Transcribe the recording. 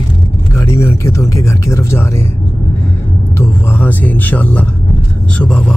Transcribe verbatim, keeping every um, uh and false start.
गाड़ी में उनके, तो उनके घर की तरफ जा रहे हैं। तो वहाँ से इंशाअल्लाह सुबह।